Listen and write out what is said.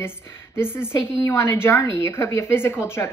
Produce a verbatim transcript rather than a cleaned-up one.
This, this is taking you on a journey. It could be a physical trip.